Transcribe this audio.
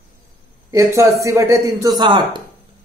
180/360।